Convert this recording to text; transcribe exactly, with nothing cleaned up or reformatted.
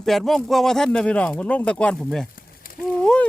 แปดโมงกว่าว่าท่านนะพี่น้องมันลงตะกอนผมเนี่ยโอ้ย.